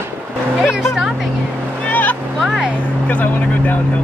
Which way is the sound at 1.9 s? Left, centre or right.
Left.